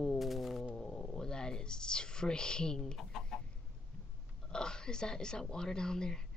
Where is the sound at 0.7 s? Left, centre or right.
Centre.